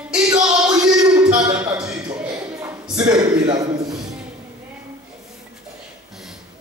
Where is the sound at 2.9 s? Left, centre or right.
Centre.